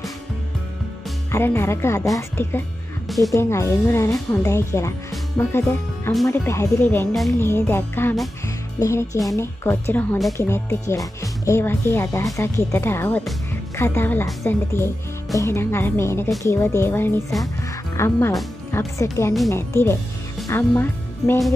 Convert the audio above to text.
අර නරක අදහස් ටික හිතෙන් අයින් වුණා නම් හොඳයි කියලා. මොකද අම්මට පැහැදිලි වෙන්න ඕනේ ලිහිණි දැක්කහම ලිහිණි කියන්නේ කොච්චර හොඳ කෙනෙක්ද කියලා. ඒ වගේ අදහසක් හිතට ආවොත් කතාව ලස්සනට තියෙයි. එහෙනම් අර මේනක කිව්ව දේවල් නිසා අම්මව අප්සෙට් යන්නේ නැති වෙයි. අම්මා මේනක.